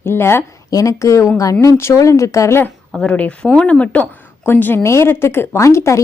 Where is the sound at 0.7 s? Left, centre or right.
Left.